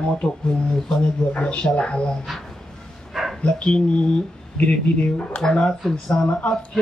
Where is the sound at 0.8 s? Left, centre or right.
Centre.